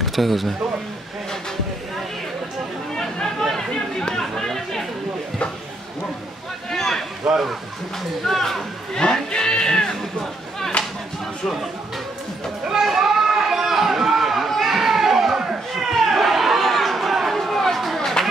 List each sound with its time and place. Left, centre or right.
0.0 s speech: centre
3.5 s chatter: centre
6.7 s a sound: centre
8.3 s speech: centre
8.9 s speech: centre
12.8 s a sound: centre
14.5 s children playing: centre
15.7 s chatter: centre
17.7 s a sound: centre